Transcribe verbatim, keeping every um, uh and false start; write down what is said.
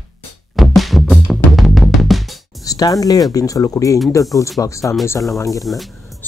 Stanley அப்படின்னு சொல்லக்கூடிய இந்த டூல்ஸ் பாக்ஸ் தான் அமேசானில் வாங்கியிருந்தேன்.